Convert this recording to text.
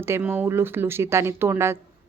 ते मऊ लुसलुशीत आणि तोंडात.